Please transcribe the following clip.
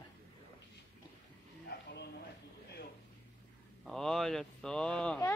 Olha só.